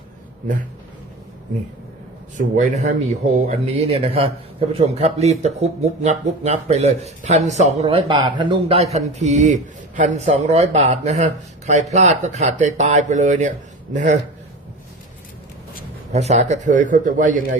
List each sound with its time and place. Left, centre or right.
2.6 s speech: right
16.1 s speech: right